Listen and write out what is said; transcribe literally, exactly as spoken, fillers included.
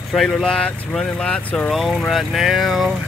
Trailer lights, running lights are on right now.